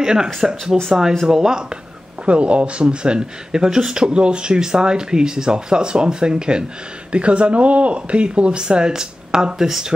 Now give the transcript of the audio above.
An acceptable size of a lap quilt or something if I just took those two side pieces off. That's what I'm thinking, because I know people have said add this to